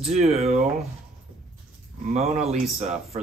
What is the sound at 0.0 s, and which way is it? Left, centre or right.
Speech, right.